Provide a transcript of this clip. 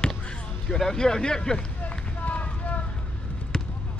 Good, out here, good.